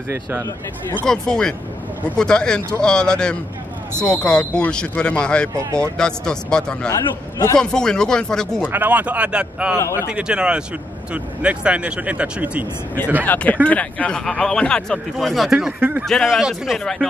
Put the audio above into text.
We come for win. We put an end to all of them so-called bullshit where them are hype up, but that's just bottom line. We come for win, we're going for the goal. And I want to add that I think the Generals should, next time they should enter three teams. Yeah. Okay, can I want to add something to Two is not enough. Generals is playing right now.